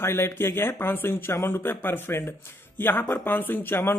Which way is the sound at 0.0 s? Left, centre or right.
Left.